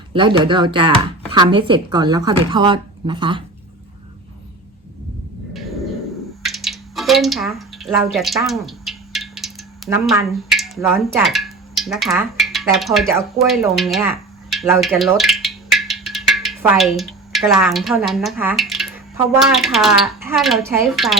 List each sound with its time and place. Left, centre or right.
0.1 s speech: centre
6.4 s speech: centre
14.5 s music: centre
17.0 s speech: centre